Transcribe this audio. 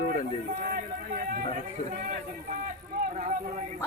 উঠান যাইব।